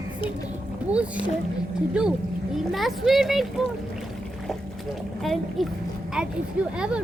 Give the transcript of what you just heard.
Bullshit to do in the swimming pool. And if you ever